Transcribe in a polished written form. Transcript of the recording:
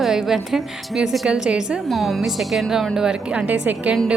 ఇవంటే musical chairs. మా mummy second round వరకు, అంటే సెకండ్